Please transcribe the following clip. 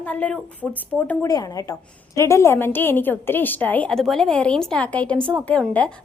നല്ലൊരു ഫുഡ് സ്പോട്ടും കൂടിയാണ് കേട്ടോ. ഇവരുടെ ലെമൺ ടീ എനിക്ക് ഒത്തിരി ഇഷ്ടമായി. അതുപോലെ വേറെയും സ്നാക്ക് ഐറ്റംസും ഒക്കെ ഉണ്ട്.